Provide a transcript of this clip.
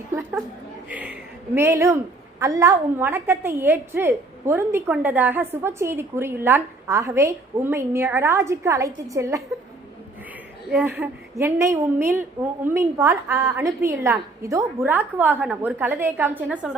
மேலும் அல்லாஹ் உம் வணக்கத்தை ஏற்று பொருந்தி கொண்டதாக சுப செய்தி கூறியுள்ளான். ஆகவே உம்மை மிஅராஜுக்கு அழைத்து செல்ல என்னை உம்மின் பால் அனுப்பியுள்ளான். இதோ புராக் வாகனம். ஒரு கழுதையை காமிச்சு என்ன சொல்ற?